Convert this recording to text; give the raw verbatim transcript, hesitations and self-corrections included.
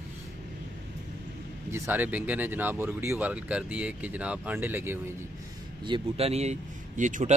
जी सारे बैंगन है जनाब, और वीडियो वायरल कर दी है कि जनाब अंडे लगे हुए हैं जी। ये बूटा नहीं है, ये छोटा।